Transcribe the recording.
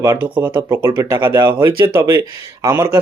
বার্ধক্য ভাতা প্রকল্পের টাকা দেওয়া হয়েছে। তবে আমার কাছে